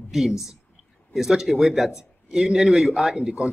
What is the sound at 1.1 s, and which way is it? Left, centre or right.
A man's voice, centre.